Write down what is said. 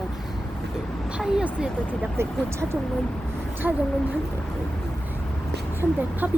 파이어스에도 제작됐고 차종은 현대.